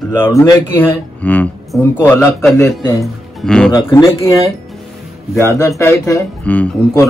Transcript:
लड़ने की है उनको अलग कर लेते हैं, जो रखने की है ज्यादा टाइट है उनको।